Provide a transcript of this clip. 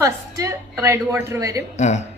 First red water വരും.